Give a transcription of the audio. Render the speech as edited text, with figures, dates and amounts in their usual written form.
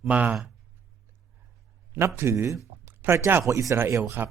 มา นับถือพระเจ้าของอิสราเอลครับ